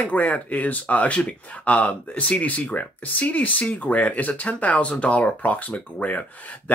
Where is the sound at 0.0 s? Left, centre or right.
Left.